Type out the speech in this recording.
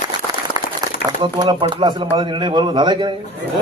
आता तुम्हाला पटलं असेल, माझा निर्णय बरोबर झाला की नाही?